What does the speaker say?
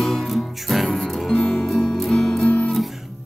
Tremble.